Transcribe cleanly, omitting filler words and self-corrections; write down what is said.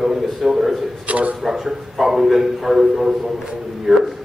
Building is still there. It's a historic structure, probably been part of North over the years.